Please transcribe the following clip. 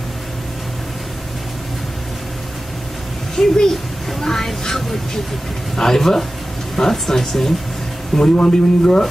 Hey, wait. Iva would be the Iva? Oh, that's a nice name. And what do you want to be when you grow up?